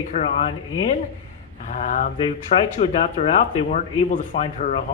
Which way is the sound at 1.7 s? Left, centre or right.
Left.